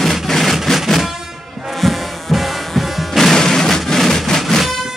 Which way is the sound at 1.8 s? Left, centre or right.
Centre.